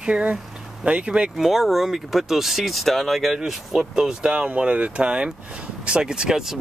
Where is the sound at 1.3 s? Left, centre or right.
Centre.